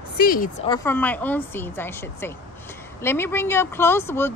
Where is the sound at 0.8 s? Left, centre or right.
Centre.